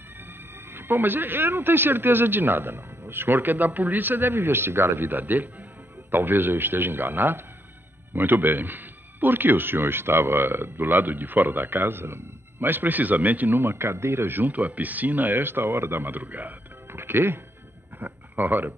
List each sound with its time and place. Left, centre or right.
0.7 s speech: right